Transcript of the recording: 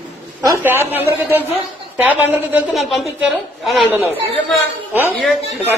Staff అందరికీ తెలుసు, staff అందరికీ తెలుసు, నన్ను పంపించారు అని అంటున్నాడు.